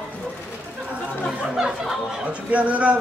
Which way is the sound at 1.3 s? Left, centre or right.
Centre.